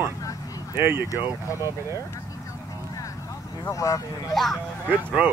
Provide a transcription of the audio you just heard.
There you go. Come over there. He's a lefty. Good throw.